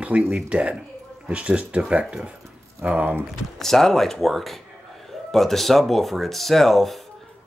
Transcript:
Completely dead. It's just defective. The satellites work, but the subwoofer itself